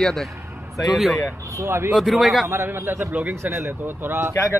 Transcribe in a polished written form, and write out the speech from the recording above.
है। जो भी हो। सही है, सही है। तो अभी तो धीरू भाई का हमारा भी मतलब ऐसा ब्लॉगिंग चैनल है, तो थोड़ा क्या।